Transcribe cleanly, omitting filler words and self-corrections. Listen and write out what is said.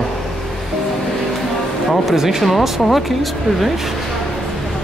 Ah, um presente nosso. Ah, que isso, presente?